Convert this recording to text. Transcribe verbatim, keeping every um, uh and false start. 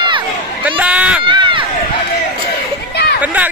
Tendang. Tendang.